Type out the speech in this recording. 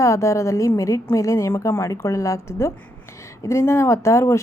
ಆಧಾರದಲ್ಲಿ ಮೆರಿಟ್ ಮೇಲೆ ನೇಮಕ ಮಾಡಿಕೊಳ್ಳಲಾಗ್ತಿದ್ದು, ಇದರಿಂದ ನಾವು ಹತ್ತಾರು ವರ್ಷ.